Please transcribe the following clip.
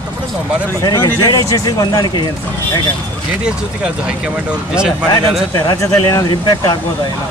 ನಾವು ಮಾಡೇ. ಸರ್, ಈಗ JDS ಹೊಂದಾಣಿಕೆ ಏನು ಸರ್, ಹೇಗೆ? JDS ಜೊತೆಗೆ ಅದು ಹೈಕಮಾಂಡ್ ಅವರು ಡಿಸೈಡ್ ಮಾಡಿದ್ದಾರೆ. ಅನ್ಸುತ್ತೆ ರಾಜ್ಯದಲ್ಲಿ ಏನಾದ್ರು ಇಂಪ್ಯಾಕ್ಟ್ ಆಗ್ಬೋದಾ? ಏನೋ?